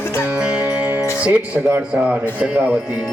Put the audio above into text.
શેઠ સગાળશા અને ચંગાવતી.